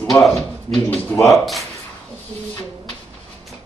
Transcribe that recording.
2 минус 2.